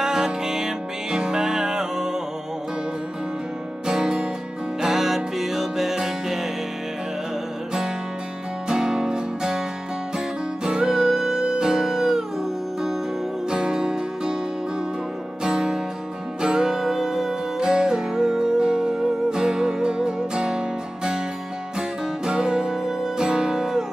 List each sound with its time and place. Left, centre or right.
0.0 s music: centre
3.8 s music: centre
8.6 s music: centre
13.5 s music: centre
15.4 s music: centre